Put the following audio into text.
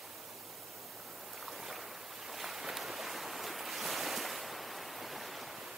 (no speech)